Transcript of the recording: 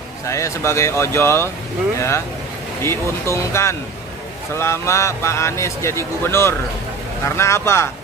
Saya sebagai ojol ya diuntungkan selama Pak Anies jadi gubernur. Karena apa?